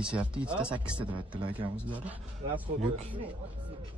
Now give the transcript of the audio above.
Deyishyapti, 7 ta 8 ta deb aytdilar akamiz o'zlari. Lyuk.